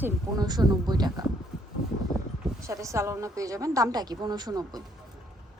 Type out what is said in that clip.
Same 1590 টাকা, সাথে সালোয়ার পেয়ে যাবেন। দামটা কি 1590।